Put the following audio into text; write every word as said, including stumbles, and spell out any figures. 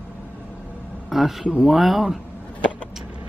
Oscar Wilde.